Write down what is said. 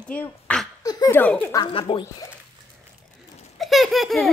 Do. Ah, no, my boy.